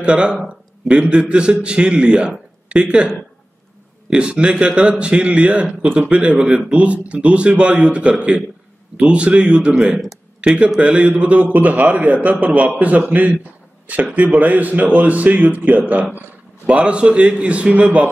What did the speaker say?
करा, भीम द्वितीय से छीन लिया। ठीक है, इसने क्या करा, छीन लिया कुतुबुद्दीन ऐबक ने दूसरी बार युद्ध करके, दूसरे युद्ध में। ठीक है, पहले युद्ध में तो वो खुद हार गया था, पर वापस अपनी शक्ति बढ़ाई उसने और इससे युद्ध किया था। 1201 ईस्वी में।